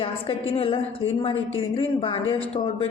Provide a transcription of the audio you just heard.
Gas ಕಟ್ಟಿನೂ ಎಲ್ಲ clean ಮಾಡಿ ಇಟ್ಟಿದ್ದೀನಿ ರೀ. ಇನ್ನು ಬಾಂಡೆ ಅಷ್ಟು ತೊಳೆದ್ಬಿಟ್ಟು.